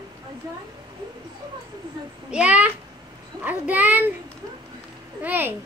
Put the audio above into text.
Yeah. Are done. Hey.